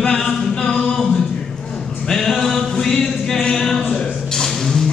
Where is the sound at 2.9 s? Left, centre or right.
Centre.